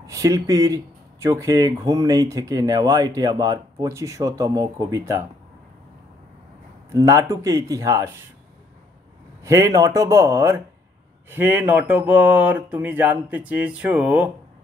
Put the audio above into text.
শিল্পীর চোখে ঘুম নেই থেকে নেওয়া এটি আবার 25তম কবিতা। নাটুকে ইতিহাস। হে নটবর, হে নটবর, তুমি জানতে চেয়েছ।